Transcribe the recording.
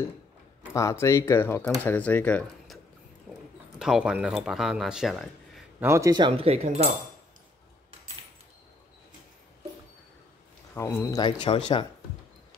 把这一个刚才的这一个套环呢，把它拿下来，然后接下来我们就可以看到，好，我们来瞧一下。